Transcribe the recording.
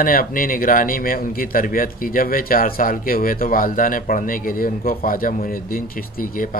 ने अपनी निगरानी में उनकी तरबियत की। जब वे 4 साल के हुए तो वालदा ने पढ़ने के लिए उनको ख्वाजा मोइनुद्दीन चिश्ती के पास।